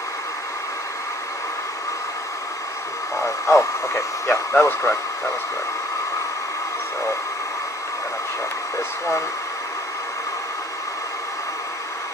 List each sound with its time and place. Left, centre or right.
3.2 s speech: left
8.7 s speech: left